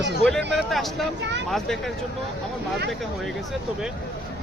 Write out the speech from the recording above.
বৈলের মেলাতে আসলাম মাছ দেখার জন্য। আমার মাছ দেখা হয়ে গেছে, তবে।